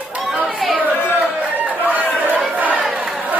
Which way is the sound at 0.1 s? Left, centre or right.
Right.